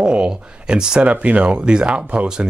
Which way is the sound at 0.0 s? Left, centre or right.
Right.